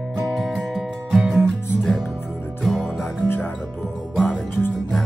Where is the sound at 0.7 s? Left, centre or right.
Centre.